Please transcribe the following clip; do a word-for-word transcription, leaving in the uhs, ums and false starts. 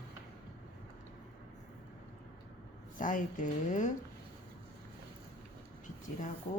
사이드 빗질하고.